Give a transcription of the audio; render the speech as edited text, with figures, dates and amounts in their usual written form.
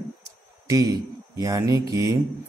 T, यानी कि।